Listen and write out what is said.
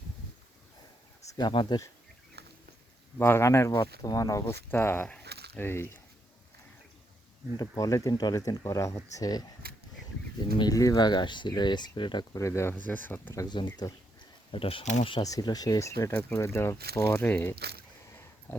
আজকে আমাদের বাগানের বর্তমান অবস্থা এই পলিথিন টলিথিন করা হচ্ছে। যে মিলিবাগ আসছিল, স্প্রেটা করে দেওয়া হয়েছে। ছত্রাকজনিত একটা সমস্যা ছিল, সেই স্প্রেটা করে দেওয়ার পরে।